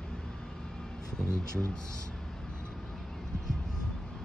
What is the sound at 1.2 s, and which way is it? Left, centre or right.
Speech, right.